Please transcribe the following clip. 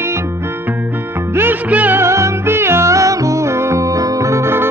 Descambiamo.